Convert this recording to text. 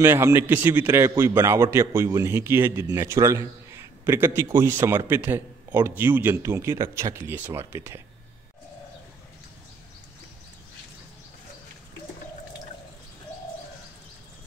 में हमने किसी भी तरह कोई बनावट या कोई वो नहीं की है, जो नेचुरल है, प्रकृति को ही समर्पित है और जीव जंतुओं की रक्षा के लिए समर्पित है।